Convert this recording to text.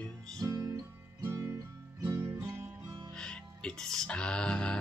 It's I.